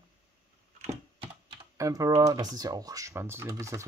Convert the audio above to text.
Emperor, das ist ja auch spannend zu sehen, wie sich das